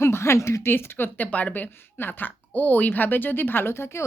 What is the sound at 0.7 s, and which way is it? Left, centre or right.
A woman's voice, left.